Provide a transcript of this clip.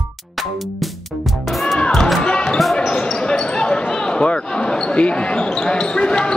Clark, Eaton.